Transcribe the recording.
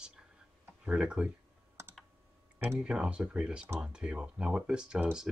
vertically. And you can also create a spawn table. Now what this does